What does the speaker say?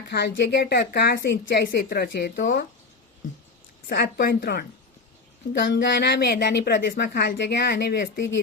ખાલી જગ્યા ટકા સિંચાઈ ક્ષેત્ર છે, તો 7.3. ગંગાના મેદાની પ્રદેશમાં ખાલી જગ્યા અને વસ્તી.